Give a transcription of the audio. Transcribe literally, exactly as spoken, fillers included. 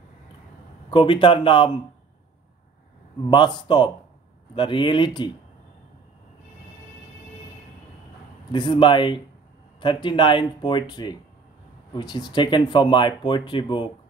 কবিতার নাম বাস্তব, the reality. This is my thirty ninth poetry, which is taken from my poetry book.